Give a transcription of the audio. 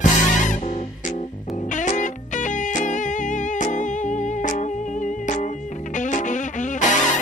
(no speech)